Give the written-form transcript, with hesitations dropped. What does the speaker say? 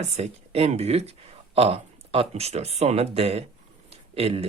En büyük A 64, sonra D 50.